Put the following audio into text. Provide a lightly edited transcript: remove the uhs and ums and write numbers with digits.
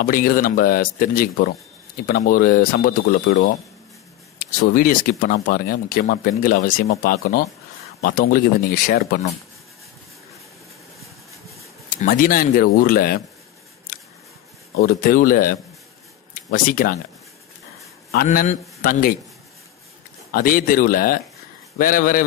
அப்படிங்கிறத நம்ம தெரிஞ்சுக்க போகிறோம். இப்போ நம்ம ஒரு சம்பவத்துக்குள்ளே போயிடுவோம். So video skip பண்ணாமல் பாருங்கள். முக்கியமாக பெண்கள் அவசியமாக பார்க்கணும், மற்றவங்களுக்கு இதை நீங்கள் ஷேர் பண்ணணும். மதீனா என்கிற ஊரில் ஒரு தெருவில் வசிக்கிறாங்க அண்ணன் தங்கை. அதே தெருவில் வேற வேற.